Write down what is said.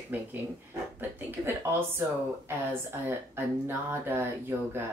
Making, but think of it also as a Naada yoga.